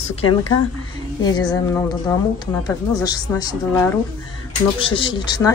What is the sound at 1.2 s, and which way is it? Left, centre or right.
A woman's voice, centre.